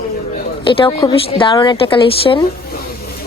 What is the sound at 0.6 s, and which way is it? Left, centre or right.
A woman's voice, centre.